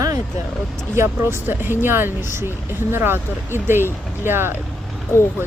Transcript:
Знаєте, от я просто геніальніший генератор ідей для когось.